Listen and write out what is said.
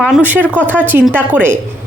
মানুষের কথা চিন্তা করে।